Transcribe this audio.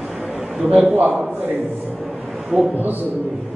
दोपहर को आराम करेंगे, वो बहुत ज़रूरी है।